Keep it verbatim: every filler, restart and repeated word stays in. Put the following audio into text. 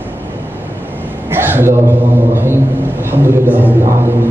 Bismillahirrahmanirrahim. Alhamdulillahirabbil alamin.